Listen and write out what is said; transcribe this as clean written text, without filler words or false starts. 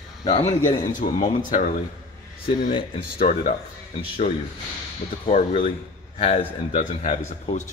Now I'm going to get into it momentarily, sit in it and start it up and show you what the car really has and doesn't have as opposed to.